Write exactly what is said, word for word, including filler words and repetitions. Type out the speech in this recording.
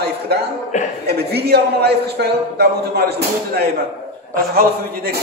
Heeft gedaan en met wie die allemaal heeft gespeeld, daar moeten we maar eens de moeite nemen. Als een half uurtje niks.